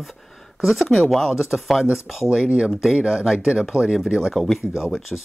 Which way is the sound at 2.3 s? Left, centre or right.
Centre.